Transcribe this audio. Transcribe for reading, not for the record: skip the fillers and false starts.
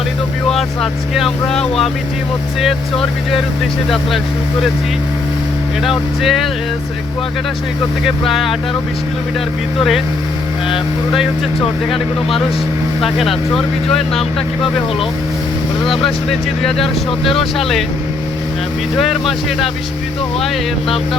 সম্মানিত ভিউয়ার্স, আজকে আমরা ওয়ামি টিম হচ্ছে চর বিজয়ের উদ্দেশ্যে যাত্রা শুরু করেছি। এটা হচ্ছে কুয়াকাটা সৈকত থেকে প্রায় 18-20 কিলোমিটার ভিতরে, পুরোটাই হচ্ছে চর, যেখানে কোনো মানুষ থাকে না। চর বিজয়ের নামটা কিভাবে হলো, অর্থাৎ আমরা শুনেছি 2017 সালে বিজয়ের মাসে এটা আবিষ্কৃত হয়, এর নামটা।